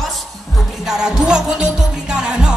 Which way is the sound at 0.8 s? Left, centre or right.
Centre.